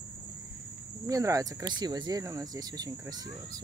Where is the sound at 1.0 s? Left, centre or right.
Centre.